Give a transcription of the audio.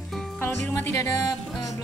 Kalau di rumah tidak ada.